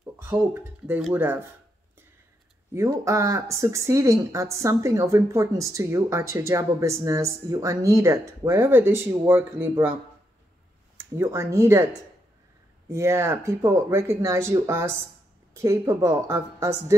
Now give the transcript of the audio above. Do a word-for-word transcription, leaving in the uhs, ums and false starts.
hoped they would have. You are succeeding at something of importance to you, at your job or business. You are needed. Wherever it is you work, Libra, you are needed. Yeah, people recognize you as capable of, as